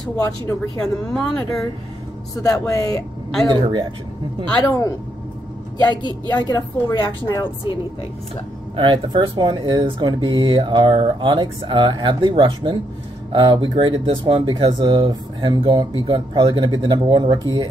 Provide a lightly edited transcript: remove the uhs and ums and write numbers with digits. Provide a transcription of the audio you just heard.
To watching over here on the monitor, so that way I get her reaction. I get a full reaction. I don't see anything. So. All right, the first one is going to be our Onyx Adley Rutschman. We graded this one because of him probably going to be the number one rookie.